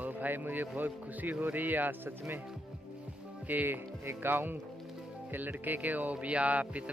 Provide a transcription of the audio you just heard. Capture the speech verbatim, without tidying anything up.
और भाई मुझे बहुत खुशी हो रही है आज सच में कि एक गांव के लड़के के वो भी आप इतना।